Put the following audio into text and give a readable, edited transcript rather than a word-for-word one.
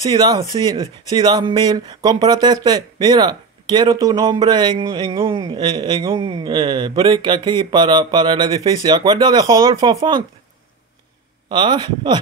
Si das 1000, cómprate este. Mira, quiero tu nombre en un brick aquí para el edificio. Acuerda de Rodolfo Font. ¿Ah?